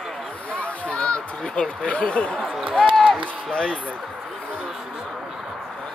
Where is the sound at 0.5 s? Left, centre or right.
Left.